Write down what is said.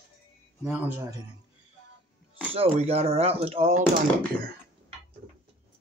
That one's not hitting. So we got our outlet all done up here.